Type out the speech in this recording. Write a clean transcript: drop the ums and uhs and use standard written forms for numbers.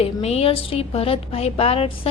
Mayor Shri Bharatbhai Barad.